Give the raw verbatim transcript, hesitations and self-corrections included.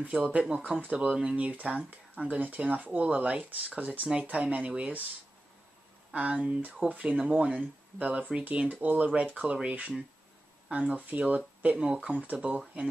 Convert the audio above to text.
Feel a bit more comfortable in the new tank, I'm going to turn off all the lights because it's night time anyways, and hopefully in the morning they'll have regained all the red coloration and they'll feel a bit more comfortable in